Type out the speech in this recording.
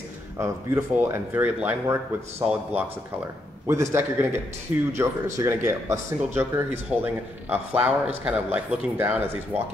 Of beautiful and varied line work with solid blocks of color. With this deck, you're going to get two jokers. You're going to get a single joker. He's holding a flower. He's kind of like looking down as he's walking.